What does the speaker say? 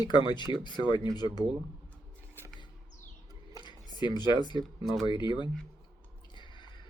Трійка мечів сьогодні вже було. Сім жезлів, новий рівень.